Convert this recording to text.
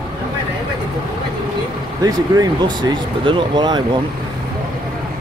These are green buses, but they're not what I want.